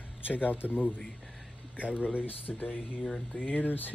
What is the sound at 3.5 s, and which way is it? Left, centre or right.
Speech, left.